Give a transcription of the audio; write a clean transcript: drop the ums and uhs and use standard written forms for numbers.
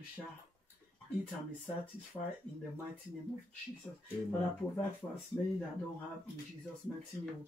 Shall eat and be satisfied in the mighty name of Jesus. Amen. Father, provide for as many that don't have in Jesus' mighty name.